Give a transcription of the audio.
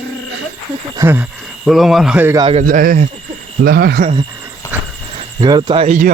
બોલો, મારો એક આગળ જાય. ઘર તો આવી ગયું.